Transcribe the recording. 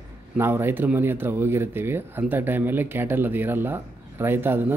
ನಾವು ರೈತರ ಮನೆ ಹತ್ರ ಹೋಗಿರ್ತೀವಿ, ಅಂಥ ಟೈಮಲ್ಲಿ ಕ್ಯಾಟಲ್ ಅದು ಇರಲ್ಲ, ರೈತ ಅದನ್ನು.